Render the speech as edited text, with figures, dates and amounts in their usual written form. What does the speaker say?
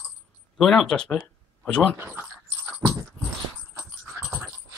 Going out, Jasper? What do you want?